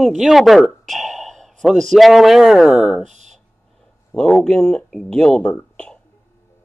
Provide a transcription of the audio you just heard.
Gilbert for the Seattle Mariners. Logan Gilbert.